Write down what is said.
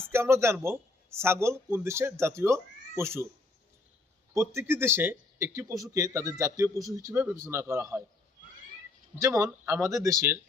আজকে আমরা জানবো ছাগল কোন দেশের জাতীয় পশু। প্রত্যেকটি দেশে একটি পশুকে তাদের জাতীয় পশু হিসেবে বিবেচনা করা হয়। যেমন আমাদের দেশের।